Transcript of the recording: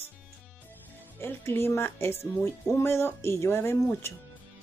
El clima es muy húmedo y llueve mucho.